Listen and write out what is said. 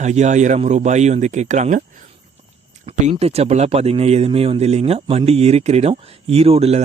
5000 ரூபாய் வந்து கேட்குறாங்க. பெயிண்ட் டச்சப்பெல்லாம் பார்த்தீங்கன்னா எதுவுமே வந்து இல்லைங்க. வண்டி இருக்கிற இடம் ஈரோடில்.